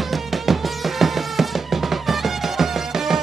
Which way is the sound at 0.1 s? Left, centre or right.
Centre.